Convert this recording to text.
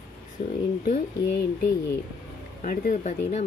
So into A into A. அடுத்தது பார்த்தீங்கன்னா.